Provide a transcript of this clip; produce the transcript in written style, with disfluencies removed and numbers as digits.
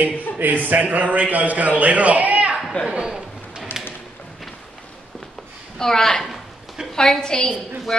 Is Sandra Rico's going to lead it off. Yeah. All right, home team, we're